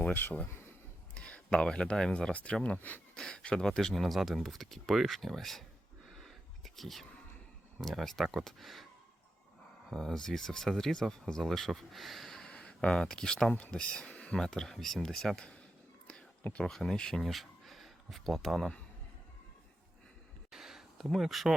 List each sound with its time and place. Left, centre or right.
0.1 s speech: left
0.4 s a sound: left
1.1 s speech: left
2.3 s speech: left
2.7 s speech: left
3.2 s speech: centre
6.7 s speech: centre
9.9 s speech: centre
14.1 s a sound: left
14.3 s speech: centre
16.6 s speech: centre
17.2 s speech: centre
20.5 s a sound: centre